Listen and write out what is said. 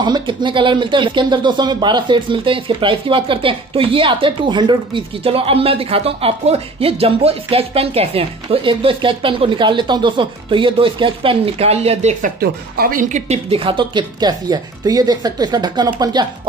हमें कितने कलर मिलते हैं। इसके अंदर दोस्तों हमें 12 सेट्स मिलते हैं। इसके प्राइस की बात करते हैं तो ये आते हैं 200 रुपीज की। चलो अब मैं दिखाता हूँ आपको ये jumbo sketch pen कैसे हैं। तो एक दो स्केच पेन को निकाल लेता हूँ दोस्तों। तो ये दो स्केच पेन निकाल लिया, देख सकते हो। अब इनकी टिप दिखाता हूँ कैसी है। तो ये देख सकते हो, इसका ढक्कन ओपन किया।